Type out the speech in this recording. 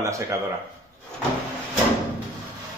En la secadora.